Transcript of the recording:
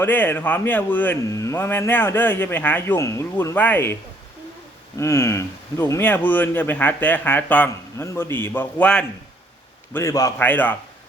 เด้หอมเมียวืนบ่แม่นแนวเด้ออย่าไปหายุ่งวุ่นวาย ลูกเมียผู้อื่นอย่าไปหาแตะหาตอง มันบ่ดีบ่ควร บ่ได้บอกไผดอก